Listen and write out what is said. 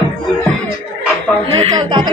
नहीं चलता।